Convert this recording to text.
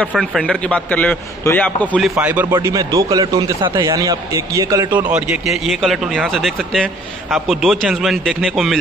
Front fender की बात कर ले तो ये आपको fully fibre body में दो कलर टोन के साथ है, यानी आप एक ये कलर टोन और ये कलर टोन यहाँ से देख सकते हैं, आपको दो चेंजमेंट देखने को मिल।